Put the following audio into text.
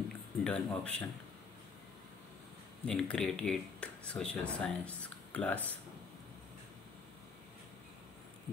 Done option. Then create 8th social science class.